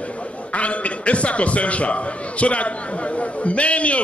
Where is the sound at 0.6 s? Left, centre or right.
Left.